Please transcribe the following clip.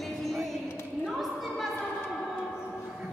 Non, ce n'est pas un tango.